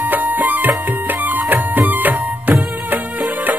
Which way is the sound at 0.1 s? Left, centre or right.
Right.